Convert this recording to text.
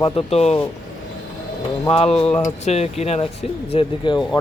আপাতত মাল হচ্ছে কিনে রাখছি, যেদিকে।